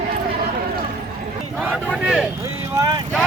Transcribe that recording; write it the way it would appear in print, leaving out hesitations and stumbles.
We want.